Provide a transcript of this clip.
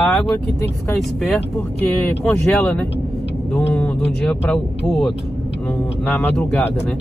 Água que tem que ficar esperto porque congela, né? De um dia para o outro, na madrugada, né?